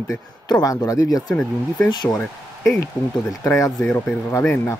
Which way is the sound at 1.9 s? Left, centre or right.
Left.